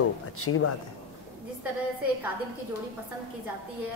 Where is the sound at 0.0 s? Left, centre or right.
Left.